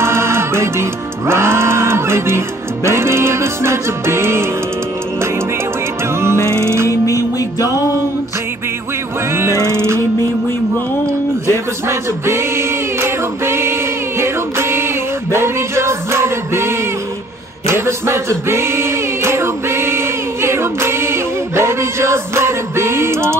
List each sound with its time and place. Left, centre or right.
0.0 s music: right
6.6 s music: right
6.9 s music: left
9.3 s music: right
11.5 s singing: right
15.3 s music: right
17.6 s a man's voice: right
18.5 s a sound: right